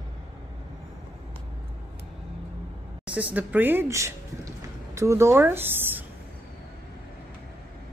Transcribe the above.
This is the fridge. Two doors.